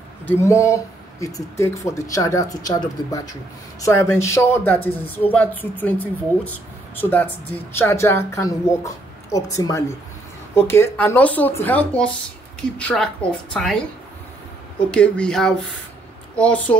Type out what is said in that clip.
the more it will take for the charger to charge up the battery. So I have ensured that it is over 220 volts so that the charger can work optimally. Okay, and also to help us keep track of time, okay, we have also